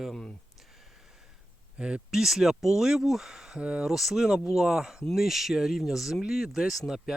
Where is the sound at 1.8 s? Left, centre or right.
Right.